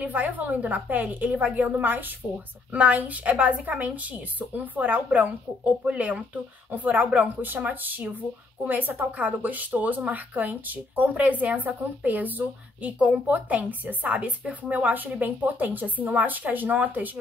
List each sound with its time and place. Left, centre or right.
0.0 s speech: right